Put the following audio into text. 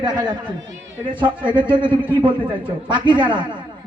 দেখা যাচ্ছে, এদের জন্য তুমি কি বলতে চাইছো? বাকি যারা।